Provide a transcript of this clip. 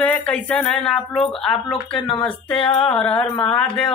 कैसन है आप लोग? आप लोग के नमस्ते है, हर हर महादेव।